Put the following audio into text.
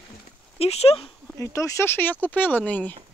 І все. І то все, що я купила нині.